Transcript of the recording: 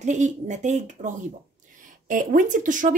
هتلاقي نتائج رهيبة. وانتي بتشربي.